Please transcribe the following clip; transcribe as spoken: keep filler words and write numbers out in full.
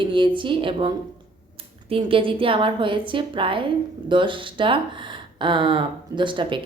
নিয়েছি এবং তিন কেজিতে আমার হয়েছে প্রায় দশটা দশটা প্যাকেট।